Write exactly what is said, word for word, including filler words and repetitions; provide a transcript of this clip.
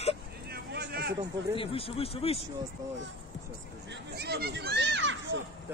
А что там по времени? Выше, выше, выше. Что осталось? Сейчас скажу.